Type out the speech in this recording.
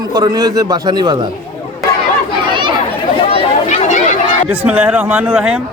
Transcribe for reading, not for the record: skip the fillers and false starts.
করণীয় হয়েছে ভাসানী বাজার। বিসমিল্লাহির রহমানির রহিম।